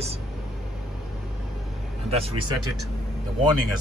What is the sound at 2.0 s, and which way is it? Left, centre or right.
Speech, centre.